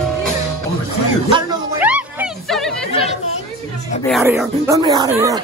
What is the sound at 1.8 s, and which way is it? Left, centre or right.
Music, centre.